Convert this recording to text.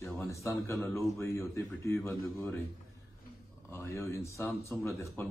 چې افغانستان کله لوبه وي او ته په ټي وي باندې ګورې، یو انسان څومره د خپل.